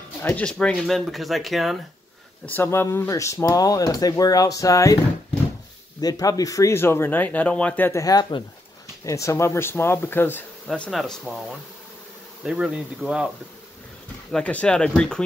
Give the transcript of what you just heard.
I just bring them in because I can. And some of them are small, and if they were outside, they'd probably freeze overnight, and I don't want that to happen. And some of them are small because that's not a small one. They really need to go out. But like I said, I breed queen.